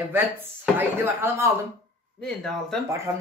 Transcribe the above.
Evet, haydi bakalım, aldım. Ben de aldım. Bakalım.